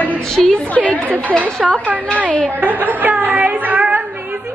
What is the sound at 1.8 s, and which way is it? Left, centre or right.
A woman's voice, right.